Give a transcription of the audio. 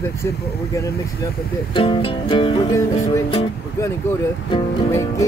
It simple, we're gonna mix it up a bit. We're gonna switch, we're gonna go to reggae.